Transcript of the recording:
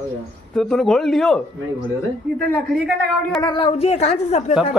तो तूने घोल लियो? मैं घोलियो रे। ये तो लकड़ी का लगावड़ी कलर लाओ जी, कहाँ से सफेद? सब।